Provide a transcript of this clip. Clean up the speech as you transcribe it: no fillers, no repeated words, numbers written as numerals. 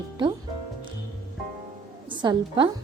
ಇಟ್ಟು ಸ್ವಲ್ಪ.